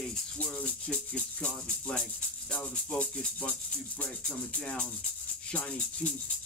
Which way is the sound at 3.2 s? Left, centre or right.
Left.